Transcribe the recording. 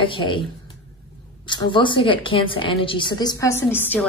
Okay. I've also got Cancer energy. So this person is still